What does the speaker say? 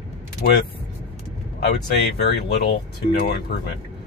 with, I would say, very little to no improvement.